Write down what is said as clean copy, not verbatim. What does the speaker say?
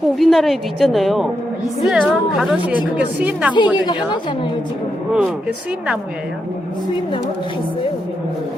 우리나라에도 있잖아요. 있어요. 가로수에 그게 수입나무거든요. 세계가 하나잖아요, 지금. 응. 그게 수입나무예요. 수입나무 다 있어요.